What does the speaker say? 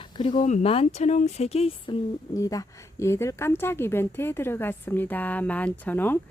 그리고 만천원 3개 있습니다. 얘들 깜짝 이벤트에 들어갔습니다. 만천원.